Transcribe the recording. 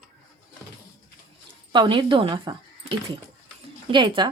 1.75 असा इथे घ्यायचा.